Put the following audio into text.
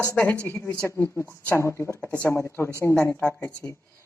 सुद्धा ह्याची हिरवी चटणी पण खूप छान होती बरं का. त्याच्यामध्ये थोडे शेंगदाणे टाकायचे.